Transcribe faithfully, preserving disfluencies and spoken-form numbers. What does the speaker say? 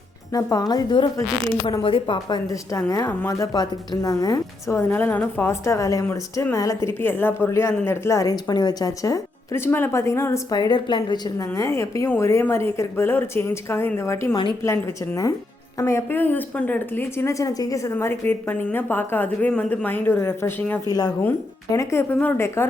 நான் பாதி தூரம் ஃப்ரிட்ஜு க்ளீன் பண்ணும்போதே பாப்பா எழுந்திரிச்சிட்டாங்க. அம்மா தான் பார்த்துக்கிட்டு இருந்தாங்க. ஸோ அதனால் நானும் ஃபாஸ்ட்டாக வேலையை முடிச்சுட்டு மேலே திருப்பி எல்லா பொருளையும் அந்தந்த இடத்துல அரேஞ்ச் பண்ணி வச்சாச்சு. ஃப்ரிட்ஜ் மேலே பார்த்தீங்கன்னா ஒரு ஸ்பைடர் பிளான்ட் வச்சுருந்தாங்க. எப்பயும் ஒரே மாதிரி இருக்கிறதுக்கு பதிலாக ஒரு சேஞ்சுக்காக இந்த வாட்டி மணி பிளான்ட் வச்சுருந்தேன். நம்ம எப்பயும் யூஸ் பண்ணுற இடத்துலையும் சின்ன சின்ன சேஞ்சஸ் அது மாதிரி க்ரியேட் பண்ணிங்கன்னா பார்க்க அதுவே வந்து மைண்ட் ஒரு ரெஃப்ரெஷிங்காக ஃபீல் ஆகும். எனக்கு எப்பயுமே ஒரு டெக்கார்.